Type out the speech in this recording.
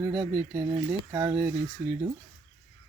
బీటేనండి, Kaveri seed.